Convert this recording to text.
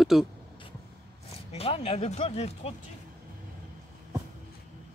Photo. Mais grave, mais le goal il est trop petit.